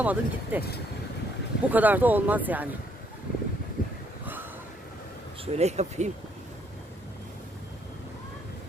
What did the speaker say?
Alamadım gitti. Bu kadar da olmaz yani. Şöyle yapayım.